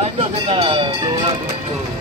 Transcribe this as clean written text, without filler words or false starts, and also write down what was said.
Ando na.